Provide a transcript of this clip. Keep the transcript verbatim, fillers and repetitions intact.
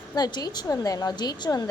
நான் ஜெயிச்சு வந்தேன், நான் ஜெயிச்சு வந்தேன்.